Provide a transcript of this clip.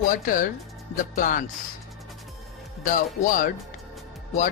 Water the plants. The word